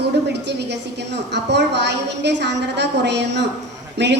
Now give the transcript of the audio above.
ചൂടുപിടിച്ച് വികസിക്കുന്നു. അപ്പോൾ വായുവിന്റെ സാന്ദ്രത കുറയുന്നു.